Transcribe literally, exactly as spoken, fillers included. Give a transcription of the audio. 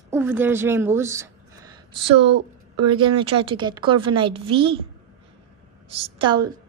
Ooh, there's rainbows. So we're gonna try to get Corviknight V, Stout.